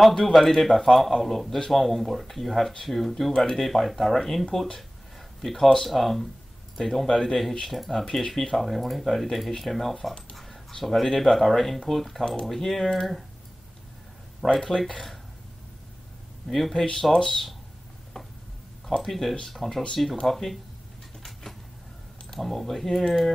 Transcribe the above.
Do validate by file upload. This one won't work. You have to do validate by direct input because they don't validate PHP file, they only validate HTML file. So validate by direct input, come over here, right click, view page source, copy this, Control C to copy, come over here.